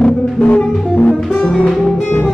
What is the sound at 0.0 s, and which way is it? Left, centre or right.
Music, left.